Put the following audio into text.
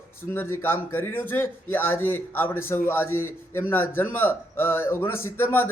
સુંદર જે કામ કરી રહ્યો છે, એ આજે આપણે સૌ આજે એમના જન્મ 69માં.